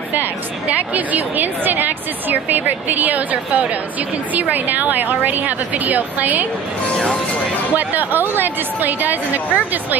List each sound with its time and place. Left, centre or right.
0.7 s a woman's voice: right
7.7 s a woman's voice: right